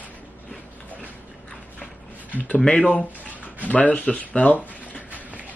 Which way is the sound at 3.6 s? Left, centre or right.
Left.